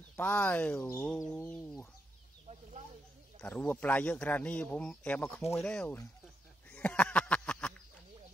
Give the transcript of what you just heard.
ไปโอ้ แต่รู้ว่าปลาเยอะขนาดนี้ผมแอบมาขโมยแล้ว